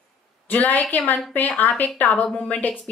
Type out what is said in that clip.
जुलाई के मंथ में आप एक टावर मूवमेंट।